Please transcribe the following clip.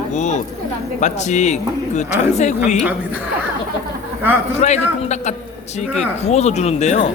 마치 그 참새구이 프라이드 통닭 같이 이렇게 구워서 주는데요.